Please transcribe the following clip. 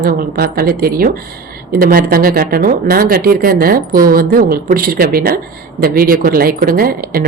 உங்களுக்கு பார்த்தாலே தெரியும். இந்த மாதிரி தாங்க கட்டணும். நான் கட்டியிருக்க இந்த பூ வந்து உங்களுக்கு பிடிச்சிருக்கு அப்படின்னா இந்த வீடியோக்கு ஒரு லைக் கொடுங்க.